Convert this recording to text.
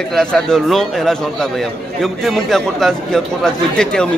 Sa de long en large en travers. Il y a des gens ki an kont-la, ki pou détèminé.